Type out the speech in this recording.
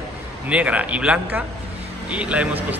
Negra y blanca, y la hemos construido.